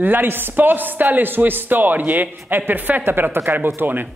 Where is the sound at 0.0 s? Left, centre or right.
Right.